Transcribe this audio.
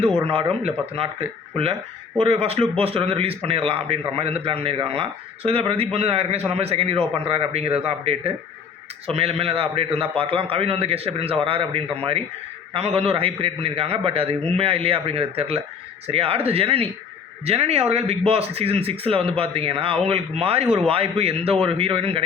ஒரு நாடும் இல்லை 10 நாட்களுக்குள்ள ஒரு first look poster வந்து ரிலீஸ் பண்ணிடலாம் அப்படின்ற மாதிரி வந்து பிளான் பண்ணியிருக்காங்களாம். ஸோ இதில் பிரதீப் வந்து நான் ஏற்கனவே சொன்ன மாதிரி செகண்ட் ஹீரோ பண்ணுறாரு அப்படிங்கிறது தான் அப்டேட்டு. ஸோ மேலே மேலே ஏதாவது அப்டேட் இருந்தால் பார்க்கலாம். கவின் வந்து கெஸ்ட் அப்பியரன்ஸாக வராரு அப்படின்ற மாதிரி நமக்கு வந்து ஒரு ஹைப் கிரியேட் பண்ணியிருக்காங்க. பட் அது உண்மையா இல்லையா அப்படிங்கிறது தெரில. சரியா? அடுத்து ஜனனி அவர்கள் Bigg Boss season 6ல் வந்து பார்த்தீங்கன்னா அவங்களுக்கு மாதிரி ஒரு வாய்ப்பு எந்த ஒரு ஹீரோயினும்.